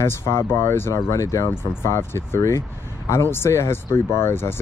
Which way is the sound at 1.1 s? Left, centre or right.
Left.